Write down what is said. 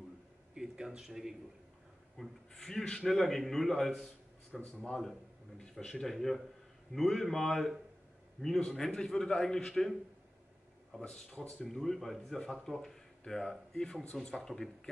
Geht ganz schnell gegen 0. Und viel schneller gegen 0 als das ganz normale. Unendlich. Weil steht ja hier 0 mal minus unendlich würde da eigentlich stehen. Aber es ist trotzdem 0, weil dieser Faktor, der E-Funktionsfaktor, geht